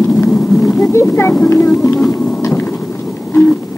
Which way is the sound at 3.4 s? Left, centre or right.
Centre.